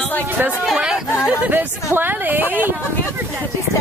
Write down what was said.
There's plenty.